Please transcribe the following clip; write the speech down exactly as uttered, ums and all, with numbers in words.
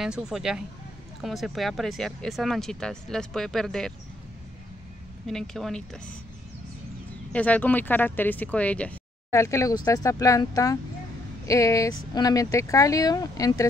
En su follaje, como se puede apreciar, estas manchitas las puede perder. Miren qué bonitas. Es algo muy característico de ellas. Al que le gusta esta planta es un ambiente cálido, entre